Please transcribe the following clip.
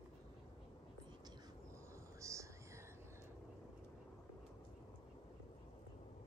Pretty Falls. Ayan.